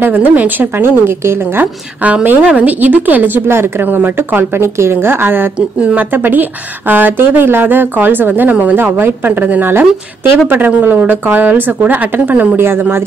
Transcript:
வந்து மென்ஷன் பண்ணி நீங்கள் கேளுங்க. மெயினாக வந்து இதுக்கு எலிஜிபிளாக இருக்கிறவங்க மட்டும் கால் பண்ணி கேளுங்க. மற்றபடி தேவையில்லாத கால்ஸை வந்து நம்ம வந்து அவாய்ட் பண்ணுறதுனால தேவைப்படுறவங்களோட கால்ஸை கூட அட்டன் பண்ண முடியாத மாதிரி.